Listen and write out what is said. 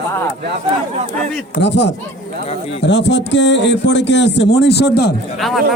রাফাত, রাফাতকে এরপরে কে আসছে? মনির সর্দার।